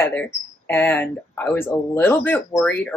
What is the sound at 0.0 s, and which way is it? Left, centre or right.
Speech, centre.